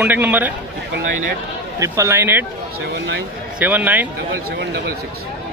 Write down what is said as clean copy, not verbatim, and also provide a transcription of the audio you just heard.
Contact number है? 9998 999 8 79 79 7766।